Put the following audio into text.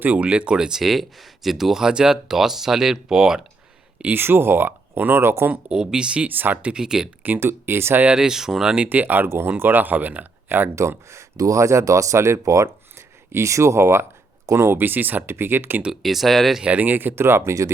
উল্লেখ করেছে যে 2010 সালের পর ইস্যু হওয়া কোনো রকম ওবিসি সার্টিফিকেট কিন্তু এসআইআরের শুনানিতে আর গ্রহণ করা হবে না। একদম 2010 সালের পর ইস্যু হওয়া কোনো ওবিসি সার্টিফিকেট কিন্তু এসআইআরের হিয়ারিংয়ের ক্ষেত্রেও আপনি যদি